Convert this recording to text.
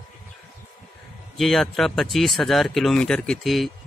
ये यात्रा 25,000 किलोमीटर की थी।